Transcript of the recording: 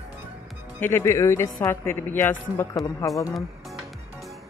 Hele bir öğle saatleri bir gelsin bakalım havanın.